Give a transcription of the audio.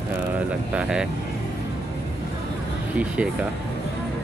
लगता है शीशे का।